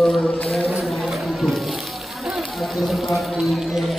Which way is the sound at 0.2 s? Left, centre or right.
Centre.